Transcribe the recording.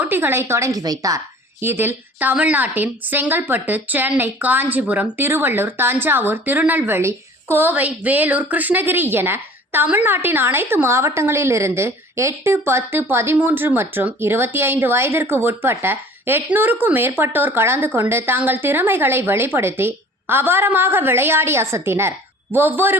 போட்டிகளை தொடங்கி வைத்தார். இதில் தமிழ்நாட்டின் செங்கல்பட்டு, சென்னை, காஞ்சிபுரம், திருவள்ளூர், தஞ்சாவூர், திருநெல்வேலி, கோவை, வேலூர், கிருஷ்ணகிரி என தமிழ்நாட்டின் அனைத்து மாவட்டங்களிலிருந்து 8, 10, 13 மற்றும் 25 வயதிற்கு உட்பட்ட 800க்கும் மேற்பட்டோர் கலந்து கொண்டு தங்கள் திறமைகளை வெளிப்படுத்தி அபாரமாக விளையாடி அசத்தினர். ஒவ்வொரு